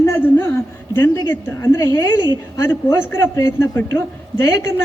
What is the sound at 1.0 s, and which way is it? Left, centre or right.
Speech, left.